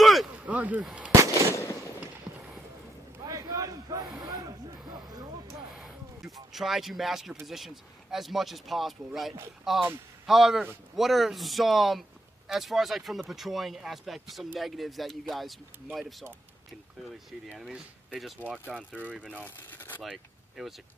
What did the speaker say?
Roger. Try to mask your positions as much as possible, right? However, what are some, as far as like from the patrolling aspect, some negatives that you guys might have saw? Can clearly see the enemies. They just walked on through, even though like it was a